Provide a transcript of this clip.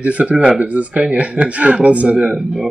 Дисциплинарное взыскание. 100%. Да, но.